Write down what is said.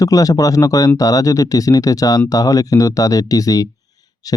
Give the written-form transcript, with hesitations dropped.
ক্লাসে পড়াশোনা করেন, তারা যদি টিসি নিতে চান তাহলে কিন্তু তাদের টিসি।